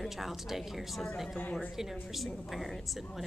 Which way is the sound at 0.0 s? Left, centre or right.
Centre.